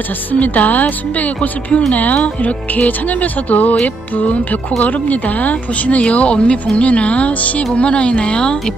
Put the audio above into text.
졌습니다. 순백의 꽃을 피우네요. 이렇게 천연에서도 예쁜 백호가 흐릅니다. 보시는 이 엄미 복류는 15만원이네요.